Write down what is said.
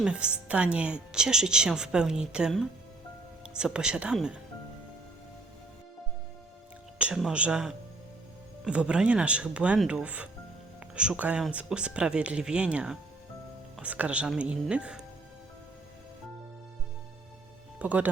W stanie cieszyć się w pełni tym, co posiadamy? Czy może w obronie naszych błędów, szukając usprawiedliwienia, oskarżamy innych? Pogoda.